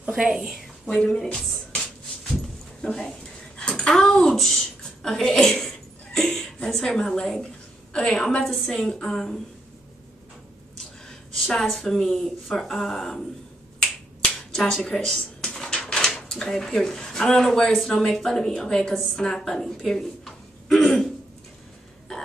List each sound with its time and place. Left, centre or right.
0.1 s a woman's voice: centre
0.8 s a woman's voice: centre
2.8 s speech: centre
3.5 s a sound: left
3.8 s a sound: centre
7.9 s a woman's voice: centre
11.3 s a woman's voice: centre
14.5 s a woman's voice: centre
19.9 s a sound: centre